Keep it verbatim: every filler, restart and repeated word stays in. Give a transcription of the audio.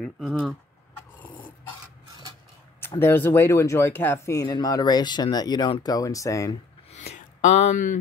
Mm-hmm. There's a way to enjoy caffeine in moderation that you don't go insane. Um...